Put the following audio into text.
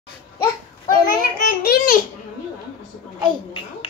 Ya, warnanya kayak gini.